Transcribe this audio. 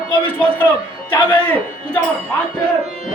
विश्वास करो. त्यावेळी तुझ्यावर भान.